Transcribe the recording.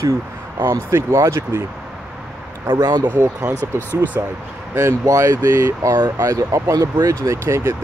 To think logically around the whole concept of suicide and why they are either up on the bridge and they can't get